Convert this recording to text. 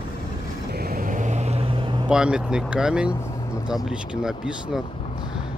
Памятный камень. На табличке написано.